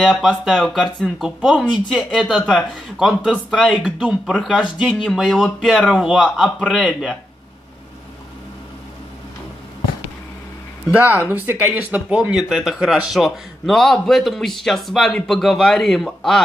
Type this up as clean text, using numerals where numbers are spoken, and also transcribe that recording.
Я поставил картинку. Помните этот Counter-Strike Doom, прохождение моего 1 апреля? Да, ну все, конечно, помнят это хорошо. Но об этом мы сейчас с вами поговорим.